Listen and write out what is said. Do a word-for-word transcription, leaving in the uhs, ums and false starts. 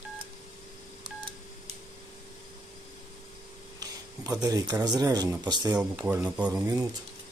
Батарейка разряжена, постоял буквально пару минут.